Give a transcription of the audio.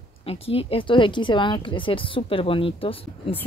Aquí, estos de aquí se van a crecer súper bonitos.